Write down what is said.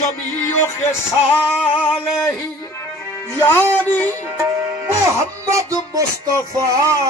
जमीओ खिसालिही यानी मोहम्मद मुस्तफ़ा।